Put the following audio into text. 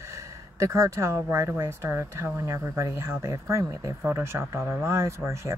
The cartel right away started telling everybody how they had framed me. They photoshopped all their lies, where she had